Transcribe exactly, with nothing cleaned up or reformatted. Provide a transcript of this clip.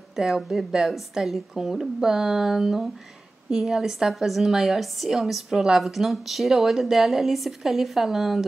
Até o Bebel está ali com o Urbano e ela está fazendo maior ciúmes pro Olavo, que não tira o olho dela, e a Alice fica ali falando.